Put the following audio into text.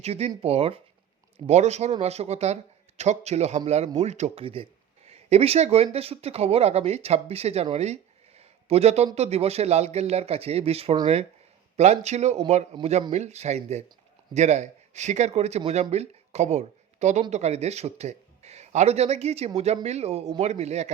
কিছুদিন পর বড়সড় নাশকতার ছক ছিল হামলার মূল চক্রীদের। এ বিষয়ে গোয়েন্দা সূত্রে খবর, আগামী 26শে জানুয়ারি প্রজাতন্ত্র দিবসে লালকেল্লার কাছে বিস্ফোরণের প্ল্যান ছিল উমর মুজাম্মিল শাহিনদের। জেরায় স্বীকার করেছে মুজাম্মিল, খবর তদন্তকারীদের সূত্রে। আরও জানা গিয়েছে, মুজাম্মিল ও উমর মিলে।